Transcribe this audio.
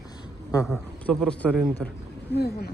Ага, то просто орієнтир. Ну його.